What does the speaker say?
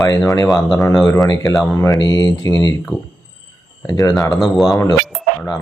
11 മണി 12 മണി 1 മണിക്കെല്ലാം അമ്മ എണീച്ചിങ്ങനെ ഇരിക്കും. എന്നിട്ട് നടന്ന് പോകാൻ വേണ്ടി നോക്കും. അതുകൊണ്ട്.